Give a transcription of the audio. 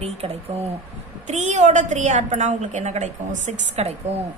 3 கிடைக்கும். 3ஓட 3 ஆட் பண்ணால் உங்களுக்கு என்ன கிடைக்கும்? 6 கிடைக்கும்.